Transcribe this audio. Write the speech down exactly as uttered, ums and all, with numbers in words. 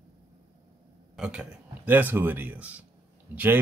Okay, that's who it is. J.